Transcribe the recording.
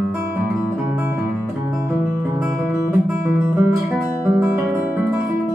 (no speech)